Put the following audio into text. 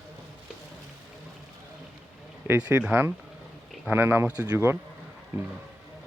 এই সেই ধান, ধানের নাম হচ্ছে যুগল।